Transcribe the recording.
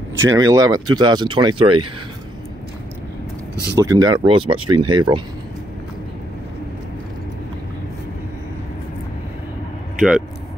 January 11th, 2023. This is looking down at Rosemont Street in Haverhill. Got